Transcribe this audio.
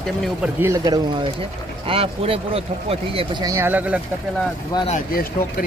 તેમની ઉપર ઘી લગાડવામાં આવે છે. આ પૂરેપૂરો થપ્પો થઈ જાય પછી અહીંયા અલગ અલગ તપેલા દ્વારા જે સ્ટોક કરી.